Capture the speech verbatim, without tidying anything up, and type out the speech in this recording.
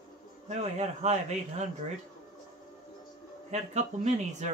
Well, we had a high of eight hundred. Had a couple minis there.